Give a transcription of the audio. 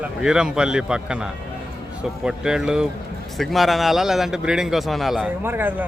వీరంపల్లి పక్కన. సో పొట్టేళ్ళు సిగ్మార్ అనాలా లేదంటే బ్రీడింగ్ కోసం అనాలా?